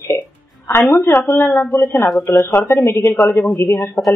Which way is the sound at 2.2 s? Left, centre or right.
Left.